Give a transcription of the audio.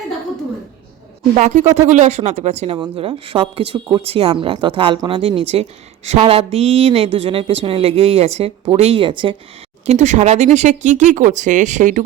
বাকি কথাগুলো আর শোনাতে পারছি না বন্ধুরা, সব কিছু করছি আমরা তথা আলপনাদির নিচে সারাদিন এই দুজনের পেছনে লেগেই আছে, পড়েই আছে। কিন্তু সারাদিনে সে কি কি করছে সেইটুকু।